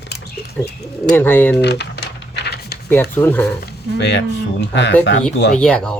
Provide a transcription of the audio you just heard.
เน้นให้ 805 805 สามตัว ไปแยกเอา